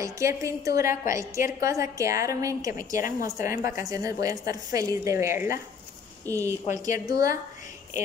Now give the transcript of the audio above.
Cualquier pintura, cualquier cosa que armen, que me quieran mostrar en vacaciones, voy a estar feliz de verla. Y cualquier duda,